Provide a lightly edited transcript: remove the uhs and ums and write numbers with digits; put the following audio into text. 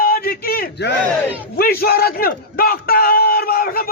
की जय. विश्वरत्न डॉक्टर बाबासाहेब.